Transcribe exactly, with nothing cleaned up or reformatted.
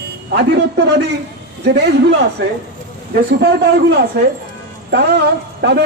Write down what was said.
আধিপত্যবাদী যে দেশগুলো আছে, যে সুপার পাওয়ারগুলো আছে, তারা তাদের।